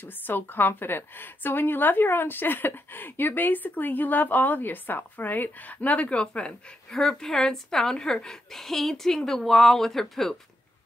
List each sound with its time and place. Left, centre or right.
0.0 s a woman's voice: left; by 10.3 s centre